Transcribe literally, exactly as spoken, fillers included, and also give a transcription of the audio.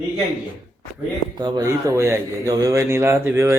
તો આપણે એ તો વયા ગયા. જો વેવાઈની રાહ હતી, વેવાઈ.